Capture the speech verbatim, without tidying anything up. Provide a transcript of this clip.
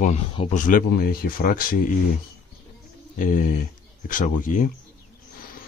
Λοιπόν, όπως βλέπουμε, έχει φράξει η ε, εξαγωγή.